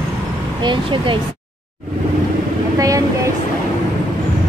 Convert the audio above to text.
Ayan siya guys. Ito yan guys.